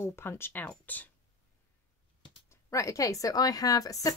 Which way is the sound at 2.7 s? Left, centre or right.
Left.